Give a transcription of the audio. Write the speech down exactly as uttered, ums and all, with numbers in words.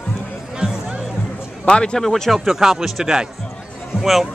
Bobby, tell me what you hope to accomplish today. Well,